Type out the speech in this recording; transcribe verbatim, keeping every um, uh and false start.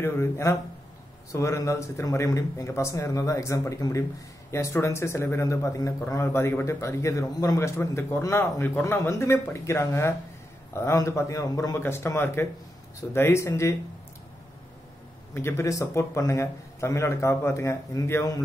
ஒரு ஏன்னா சுவர் இருந்தாலும் சித்திரம் வரைய முடியும். எங்கள் பசங்க இருந்தால் தான் எக்ஸாம் படிக்க முடியும். என் ஸ்டூடெண்ட்ஸே சில பேர் வந்து பார்த்தீங்கன்னா கொரோனாவில் பாதிக்கப்பட்டு படிக்கிறது ரொம்ப ரொம்ப கஷ்டப்பட்டு இந்த கொரோனா உங்களுக்கு கொரோனா வந்துமே படிக்கிறாங்க. அதெல்லாம் வந்து பார்த்தீங்கன்னா ரொம்ப ரொம்ப கஷ்டமாக இருக்குது. ஸோ தயவு செஞ்சு மிகப்பெரிய சப்போர்ட் பண்ணுங்கள், தமிழ்நாடு காப்பாற்றுங்க, இந்தியாவும்.